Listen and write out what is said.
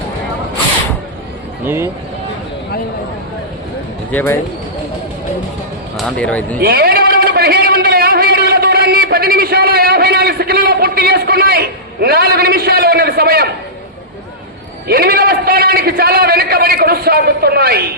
నీది విజయబాయ్ అంటే 25 నిమిషాలు. 7వ రౌండ్ 1750 అడుగుల దూరాన్ని 10 నిమిషాల 54 సెకండ్లలో పూర్తి చేసుకున్నాయి. 4 నిమిషాలు ఉన్నది సమయం. 8వ స్థానానికి చాలా వెనుకబడి కొనసాగుతున్నాయి.